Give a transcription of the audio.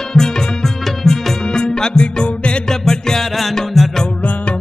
ابي ډوډۍ د بټیارانو نه راوړم.